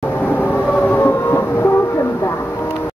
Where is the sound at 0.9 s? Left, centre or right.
Left.